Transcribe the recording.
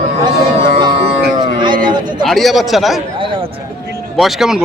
আড়িয়া বাচ্চা না? বয়স কেমন?